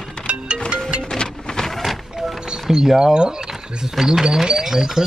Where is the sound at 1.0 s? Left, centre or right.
Centre.